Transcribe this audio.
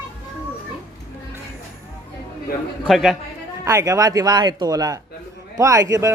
ข่อยก็ อ้ายก็ว่าสิว่าให้โตละ เพราะอ้ายคือ